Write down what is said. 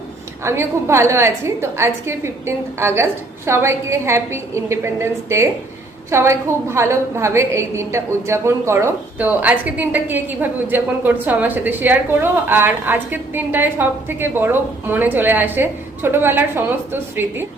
আমিও খুব ভালো আছি। তো আজকে 15th August, সবাইকে happy independence day. সবাই খুব ভালোভাবে এই দিনটা উদযাপন করো। তো আজকের দিনটা কে কিভাবে উদযাপন করছো আমার সাথে শেয়ার করো। আর আজকের দিনটায় সব থেকে বড় মনে চলে আসে ছোটবেলার সমস্ত স্মৃতি।